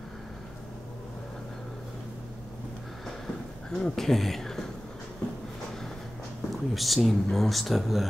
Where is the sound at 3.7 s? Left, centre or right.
Centre.